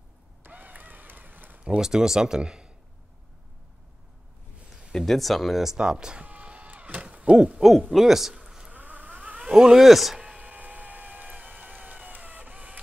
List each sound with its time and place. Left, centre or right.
0.4 s a sound: right
1.8 s speech: centre
4.9 s speech: centre
5.8 s speech: centre
6.2 s a sound: right
7.0 s hoot: right
7.3 s speech: centre
7.9 s speech: centre
8.5 s insect: centre
8.7 s vehicle: right
9.5 s speech: centre
10.1 s a sound: centre
10.4 s a sound: right